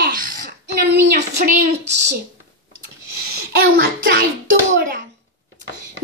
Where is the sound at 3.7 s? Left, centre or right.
Right.